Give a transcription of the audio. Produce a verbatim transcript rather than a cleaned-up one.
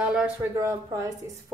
Regular price is